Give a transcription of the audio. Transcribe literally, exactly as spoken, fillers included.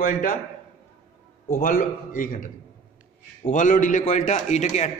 কয়েলটা ওভারলোড, এইখানটাতে overload relay কয়েলটা এইটাকে।